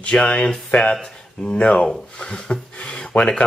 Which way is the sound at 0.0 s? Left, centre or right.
Left.